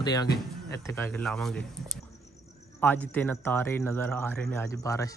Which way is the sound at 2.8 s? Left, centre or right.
Centre.